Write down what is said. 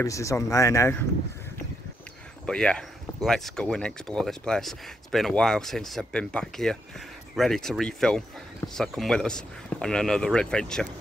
Houses on there now. But yeah, let's go and explore this place. It's been a while since I've been back here, ready to refilm, so come with us on another adventure.